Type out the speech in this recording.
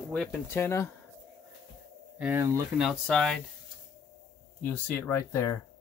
Whip antenna, and looking outside, you'll see it right there.